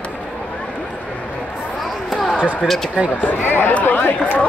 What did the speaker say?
Just cuidado te caigas.